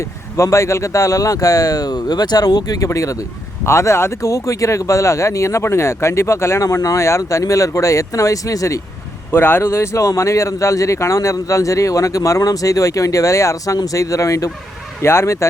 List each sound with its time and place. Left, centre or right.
0.0 s speech: left
9.3 s speech: left